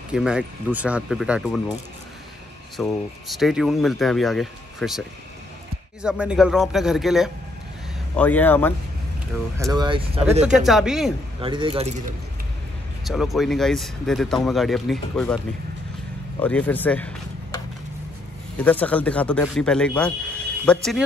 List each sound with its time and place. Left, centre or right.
0.1 s speech: centre
2.8 s speech: centre
6.0 s speech: centre
9.6 s speech: centre
10.6 s speech: centre
11.4 s speech: centre
13.0 s speech: centre
18.6 s speech: centre